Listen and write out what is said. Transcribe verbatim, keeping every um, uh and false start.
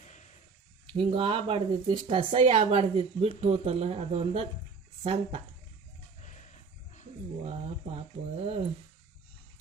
ಹಿಂಗೆ ಆಗಬಾರ್ದಿತ್ತು, ಇಷ್ಟು ಅಸಹ್ಯ ಆಗಬಾರ್ದಿತ್ತು, ಬಿಟ್ಟು ಹೋತಲ್ಲ, ಅದೊಂದು ಸಂಕಟ. ವಾ ಪಾಪ.